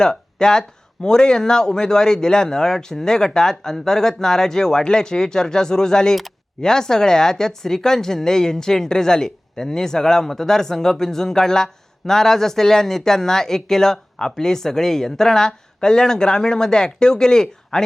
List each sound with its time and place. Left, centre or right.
0.0 s speech: centre